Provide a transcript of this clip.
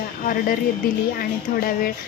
Order दिली आणि थोडा वेळ.